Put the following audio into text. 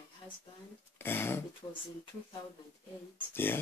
Husband. It was in 2008.